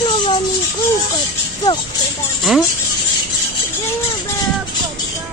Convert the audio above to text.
No veo ningún coche. Yo no veo.